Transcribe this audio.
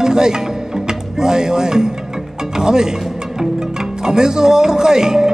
かい。わいわい、ためぞはおるかい。